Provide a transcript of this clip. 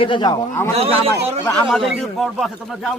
এটা যাও, আমাদের জামাই, এবার আমাদের কিছু পর্ব আছে, তোমরা যাও।